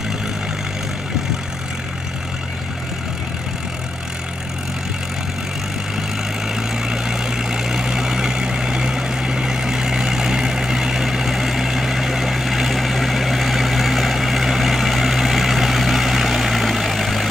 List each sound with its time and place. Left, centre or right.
6.5 s vehicle: centre